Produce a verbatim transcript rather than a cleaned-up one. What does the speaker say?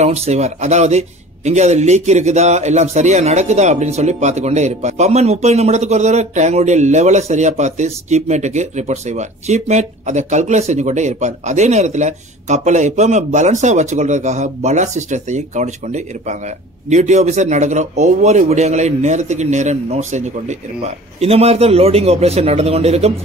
Round செய்வார். அதாவது எங்கேயாவது லீக் இருக்குதா, எல்லாம் சரியா நடக்குதா அப்படின்னு சொல்லி பார்த்து கொண்டே இருப்பார். பம்மன் முப்பது நிமிடத்துக்கு ஒரு தடவை டேங்குடைய லெவலை சரியா பார்த்து சீப்மேட்டுக்கு ரிப்போர்ட் செய்வார். சீப்மேட் அதை கல்குலேட் செஞ்சு கொண்டே இருப்பார். அதே நேரத்துல கப்பலை எப்பவுமே பேலன்ஸா வச்சுக்கொள்றதுக்காக பலா சிஸ்டத்தையும் கவனிச்சு கொண்டு இருப்பாங்க. டியூட்டி ஆபீசர் நடக்கிற ஒவ்வொரு விடயங்களையும் நேரத்துக்கு நேரம் நோட் செஞ்சு கொண்டு இருப்பார். இந்த மாதிரி தான் லோடிங் ஆபரேஷன் நடந்து கொண்டு இருக்கும்.